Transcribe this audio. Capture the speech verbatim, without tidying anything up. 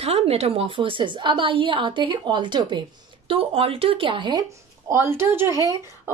था मेटामॉर्फोसिस। अब आइए आते हैं ऑल्टर पे। तो ऑल्टर क्या है? ऑल्टर जो है।